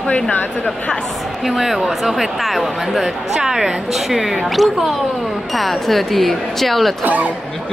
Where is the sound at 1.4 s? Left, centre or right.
Centre.